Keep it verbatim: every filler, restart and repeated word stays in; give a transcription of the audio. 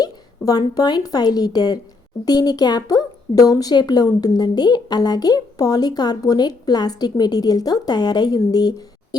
One point five litre. దీని cap dome షేప్లో ఉంటుందండి. అలాగే పాలీకార్బోనేట్ ప్లాస్టిక్ మెటీరియల్తో తయారై ఉంది.